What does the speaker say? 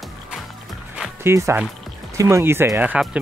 ที่ศาลที่เมืองอิเซะนะครับจะ